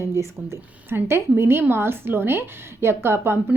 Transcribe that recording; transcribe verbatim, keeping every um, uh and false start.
తీసుకుంది. అంటే మినీ మాల్స్లోనే యొక్క పంపిణీ.